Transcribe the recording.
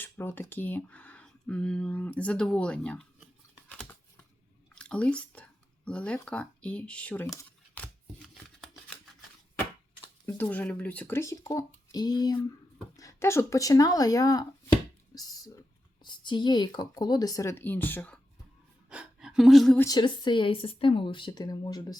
Про такі задоволення. Лист, лелека і щури. Дуже люблю цю крихітку. І теж от починала я з цієї колоди серед інших. Можливо, через це я і систему вивчити не можу до